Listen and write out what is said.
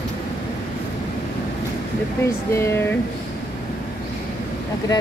The fish there.